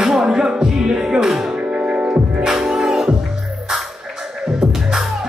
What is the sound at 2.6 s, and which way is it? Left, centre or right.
Music, centre.